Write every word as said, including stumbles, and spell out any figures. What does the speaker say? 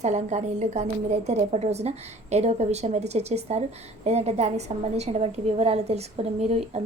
స్థలం కానీ ఇల్లు కానీ మీరైతే రేపటి రోజున ఏదో ఒక విషయం అయితే చర్చిస్తారు. లేదంటే దానికి సంబంధించినటువంటి వివరాలు తెలుసుకొని మీరు.